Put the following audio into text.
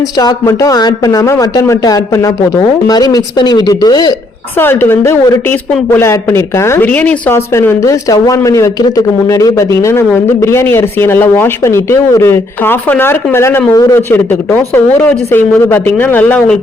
Stock மட்டும் add பண்ணாம mutton மட்டும் ஆட் பண்ணா போதும். இந்த மாதிரி மிக்ஸ் பண்ணி விட்டுட்டு சால்ட் வந்து 1 டீஸ்பூன் போல ஆட் பண்ணிருக்கேன். பிரியாணி சாஸ் பேன் வந்து ஸ்டவ் ஆன் பண்ணி வைக்கிறதுக்கு முன்னாடியே பாத்தீங்கன்னா நம்ம வந்து பிரியாணி அரிசியை நல்லா வாஷ் பண்ணிட்டு ஒரு ஹாஃப் அன் ஹவருக்கு மேல நம்ம ஊற வச்சு எடுத்துக்கிட்டோம். ஸோ ஊற வச்சு செய்யும் போது பாத்தீங்கன்னா நல்லா உங்களுக்கு